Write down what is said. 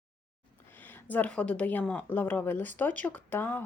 Зверху додаємо лавровий листочок та